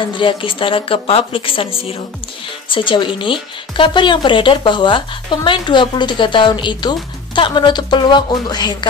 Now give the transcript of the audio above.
Andrea Kistana ke publik San Siro. Sejauh ini, kabar yang beredar bahwa pemain 23 tahun itu tak menutup peluang untuk hengkang.